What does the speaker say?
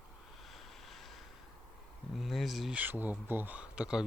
Не зійшло, бо така.